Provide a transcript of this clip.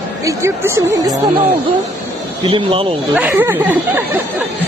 İlk yurt dışım Hindistan'a oldu. Dilim lal oldu.